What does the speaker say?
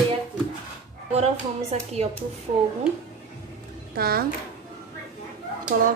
Aqui. Agora vamos aqui, ó, pro fogo, tá? Coloca.